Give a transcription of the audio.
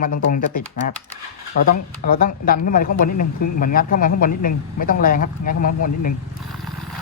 มาตรงๆจะติดนะครับ เราต้องดันขึ้นมาข้างบนนิดนึงคือเหมือนงัดเข้ามาข้างบนนิดนึงไม่ต้องแรงครับงัดเข้ามาข้างบนนิดนึง